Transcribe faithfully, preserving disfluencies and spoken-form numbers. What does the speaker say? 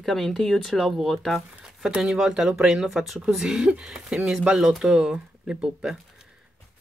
Praticamente io ce l'ho vuota, infatti ogni volta lo prendo, faccio così e mi sballotto le poppe.